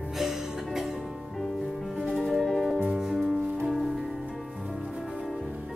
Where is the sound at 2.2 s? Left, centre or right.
Centre.